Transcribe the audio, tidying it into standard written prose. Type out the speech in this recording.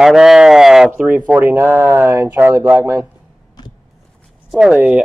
Out of 349, Charlie Blackmon. Willie